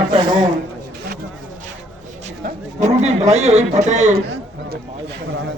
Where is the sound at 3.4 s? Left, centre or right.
Right.